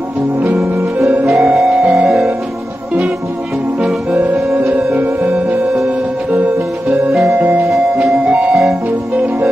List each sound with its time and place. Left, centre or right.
1.2 s music: centre
3.8 s music: right
7.3 s music: right